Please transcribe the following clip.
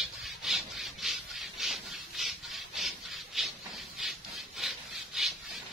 (no speech)